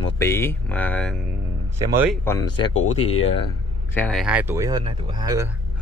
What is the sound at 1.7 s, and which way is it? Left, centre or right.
Speech, centre.